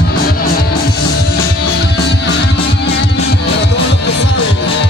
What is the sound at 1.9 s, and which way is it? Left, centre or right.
Music, left.